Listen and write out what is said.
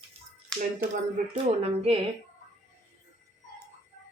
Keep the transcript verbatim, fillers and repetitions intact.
Length ಬಂದುಬಿಟ್ಟು ನಮಗೆ.